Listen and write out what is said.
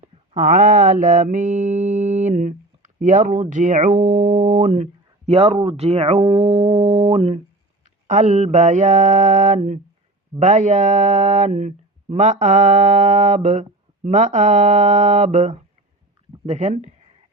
আলামিন, ইয়ারজিউন, ইয়ারজিউন, আল বায়ান, বায়ান, মাআব, মাআব। দেখেন।